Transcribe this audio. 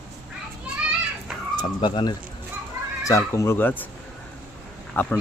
ছাদ বাগানের চাল কুমড়ো গাছ। আপনারা।